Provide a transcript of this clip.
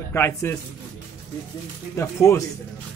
Crisis, the force.